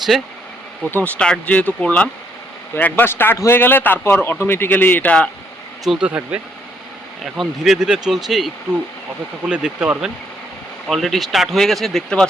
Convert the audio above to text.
প্রথম স্টার্ট যেহেতু করলাম, তো একবার স্টার্ট হয়ে গেলে তারপর অটোমেটিক্যালি এটা চলতে থাকবে। এখন ধীরে ধীরে চলছে, একটু অপেক্ষা করলে দেখতে পারবেন। অলরেডি স্টার্ট হয়ে গেছে, দেখতে পাচ্ছেন।